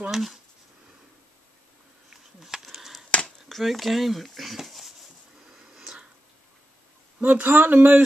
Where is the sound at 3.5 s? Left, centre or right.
Centre.